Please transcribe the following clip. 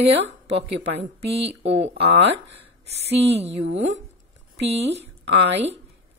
Here, porcupine, P-O-R-C-U-P-I.